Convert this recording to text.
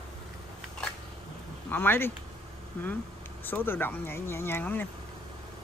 Mở máy đi. Số tự động nhảy nhẹ nhàng lắm nha.